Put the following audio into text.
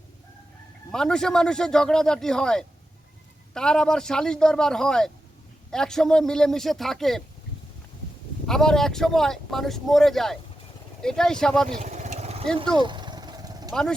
মানুষে মানুষে ঝগড়াঝাটি হয়, তার আবার সালিশ দরবার হয়, একসময় মিলেমিশে থাকে, আবার একসময় মানুষ মরে যায়, এটাই স্বাভাবিক। কিন্তু মানুষ।